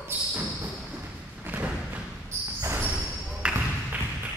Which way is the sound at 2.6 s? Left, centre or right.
Right.